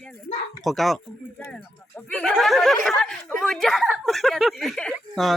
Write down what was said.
Qhov kaub.